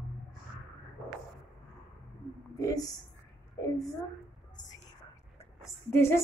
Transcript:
This is.